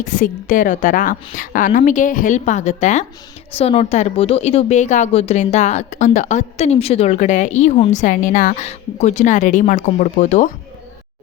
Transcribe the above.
ಸಿಗದೆ ಇರೋ ಥರ ನಮಗೆ ಹೆಲ್ಪ್ ಆಗುತ್ತೆ. ಸೊ ನೋಡ್ತಾ ಇರ್ಬೋದು, ಇದು ಬೇಗ ಆಗೋದ್ರಿಂದ ಒಂದು 10 ನಿಮಿಷದೊಳಗಡೆ ಈ ಹುಣಸೆಹಣ್ಣಿನ ಗೊಜ್ಜನ್ನ ರೆಡಿ ಮಾಡ್ಕೊಂಬಿಡ್ಬೋದು.